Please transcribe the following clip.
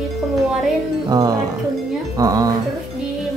Dikeluarin racunnya. Terus.